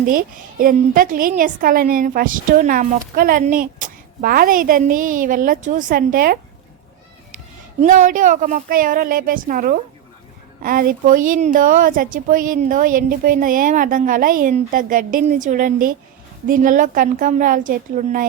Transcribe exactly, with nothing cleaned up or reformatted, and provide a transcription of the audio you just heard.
ఇదంతా క్లీన్ చేసుకోవాలి నేను ఫస్ట్. నా మొక్కలన్నీ బాధ అవుతుంది ఇవల్ల చూసంటే. ఇంకొకటి ఒక మొక్క ఎవరో లేపేసినారు, అది పోయిందో చచ్చిపోయిందో ఎండిపోయిందో ఏం అర్థం కాలే. ఎంత గడ్డింది చూడండి. దీనిలో కనకాంబరాల చెట్లు ఉన్నాయి.